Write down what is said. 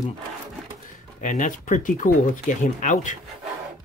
And that's pretty cool. Let's get him out.